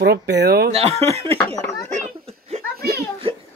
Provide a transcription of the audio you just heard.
Puro pedo. No.